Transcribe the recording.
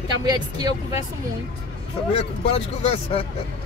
Que a mulher disse que eu converso muito. A mulher para de conversar.